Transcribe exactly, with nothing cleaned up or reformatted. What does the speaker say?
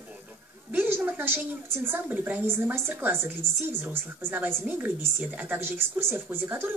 Бережным отношением к птенцам были пронизаны мастер-классы для детей и взрослых, познавательные игры и беседы, а также экскурсия, в ходе которой